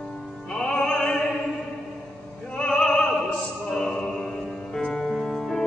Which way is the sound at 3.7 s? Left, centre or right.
Centre.